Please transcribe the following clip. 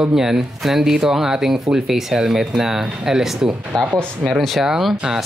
Niyan, nandito ang ating full face helmet na LS2. Tapos meron siyang